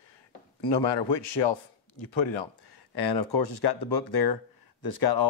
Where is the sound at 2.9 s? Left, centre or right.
Left.